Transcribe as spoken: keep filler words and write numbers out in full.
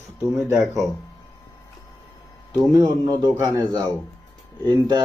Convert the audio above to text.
তুমি দেখো। তুমি অন্য দোকানে যাও। ইনতা।